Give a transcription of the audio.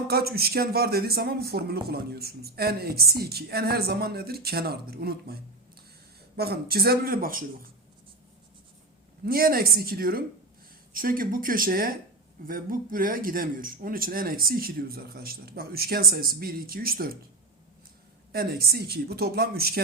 Kaç üçgen var dediği zaman bu formülü kullanıyorsunuz. N eksi 2. N her zaman nedir? Kenardır. Unutmayın. Bakın çizebilirim, bak şöyle bak. Niye n eksi 2 diyorum? Çünkü bu köşeye ve bu buraya gidemiyor. Onun için n eksi 2 diyoruz arkadaşlar. Bak üçgen sayısı 1, 2, 3, 4. N eksi 2. Bu toplam üçgen.